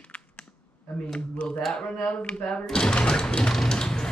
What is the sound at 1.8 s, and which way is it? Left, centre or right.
Speech, left.